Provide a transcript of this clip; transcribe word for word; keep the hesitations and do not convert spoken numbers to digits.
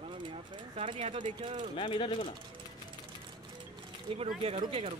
Ma'am यहाँ पे। सारा जी यहाँ तो देखो। मैम इधर देखो ना। एक मिनट रुकिएगा रुकिएगा।